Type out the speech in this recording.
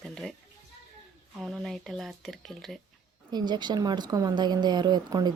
ರೀ. ಅವನು ನೈಟೆಲ್ಲ ಹತ್ತಿರ್ಕಿಲ್ರಿ. ಇಂಜೆಕ್ಷನ್ ಮಾಡಿಸ್ಕೊಂಬಂದಾಗಿಂದ ಯಾರೂ ಎತ್ಕೊಂಡಿದ್ದಿಲ್ಲ.